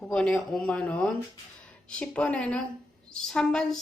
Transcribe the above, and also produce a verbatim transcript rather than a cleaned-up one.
구 번에 오만 원, 십 번에는 삼만.